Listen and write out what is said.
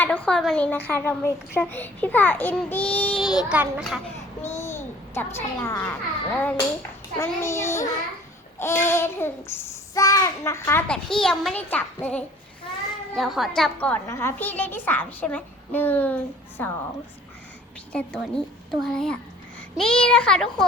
ทุกคนวันนี้นะคะ เรามาอยู่กับช่องพี่พาวอินดี้กันนะคะ นี่จับฉลากแล้วอันนี้มันมี A ถึง Z นะคะ แต่พี่ยังไม่ได้จับเลย เดี๋ยวขอจับก่อนนะคะ พี่เลขที่3ใช่ไหมหนึ่งสองพี่จะตัวนี้ตัวอะไรอ่ะ นี่นะคะทุกค